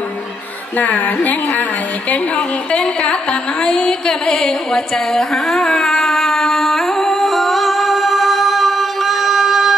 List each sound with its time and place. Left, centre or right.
0.7 s a woman's voice: left
3.0 s music: left; by 9.8 s centre